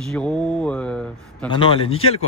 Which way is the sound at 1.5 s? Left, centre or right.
Centre.